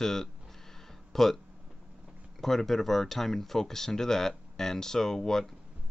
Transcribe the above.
To put quite a bit of our time and focus into that, and so what